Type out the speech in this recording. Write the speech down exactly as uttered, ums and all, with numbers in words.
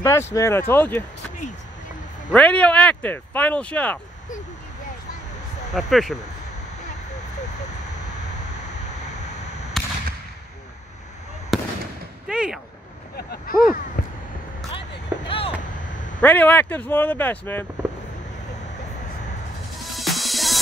Best, man, I told you. Radioactive, final shell. A fisherman. Damn. Whew. Radioactive's one of the best, man.